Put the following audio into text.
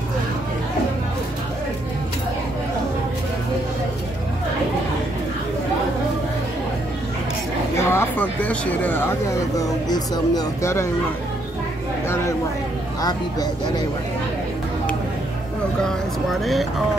Yo, I fucked that shit up. I gotta go get something else. That ain't right. That ain't right. I'll be back. That ain't right. Well, guys, while they are